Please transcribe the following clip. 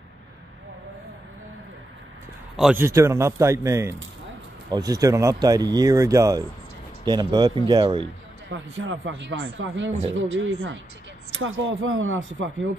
I was just doing an update, man. I was just doing an update a year ago down in Burpengary. Fucking shut up, fucking phone. Fucking who wants to talk to you, you can't. Fuck off, I don't want to ask the fucking your.